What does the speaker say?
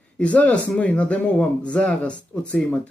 І зараз ми надамо вам зараз оцей матеріал.